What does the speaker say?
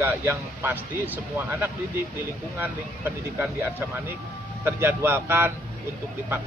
Yang pasti semua anak didik di lingkungan pendidikan di Arcamanik terjadwalkan untuk divaksin.